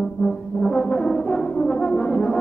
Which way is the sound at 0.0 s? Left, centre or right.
Left.